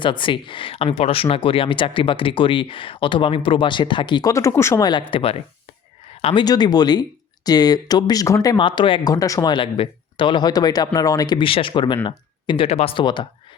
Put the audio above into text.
চাচ্ছি, আমি পড়াশোনা করি, আমি চাকরি বাকরি করি, অথবা আমি প্রবাসে থাকি, কতটুকু সময় লাগতে পারে? আমি যদি বলি যে 24 ঘন্টায় মাত্র 1 ঘন্টা সময় লাগবে, তাহলে হয়তো বা এটা আপনারা অনেকে বিশ্বাস করবেন না, কিন্তু এটা বাস্তবতা।